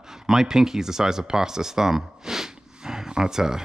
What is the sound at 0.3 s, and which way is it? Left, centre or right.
Speech, centre.